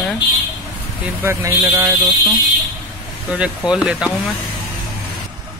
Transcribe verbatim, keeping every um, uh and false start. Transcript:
है, seal pack नहीं लगा है दोस्तों, तो ये खोल लेता हूँ मैं।